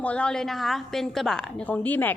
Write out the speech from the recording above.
ของเราเลยนะคะ เป็นกระบะของ D-Max.